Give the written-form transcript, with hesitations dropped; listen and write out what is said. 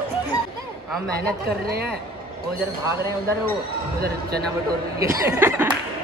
हम मेहनत कर रहे हैं, वो उधर भाग रहे हैं, उधर वो उधर चना बटोर रही है।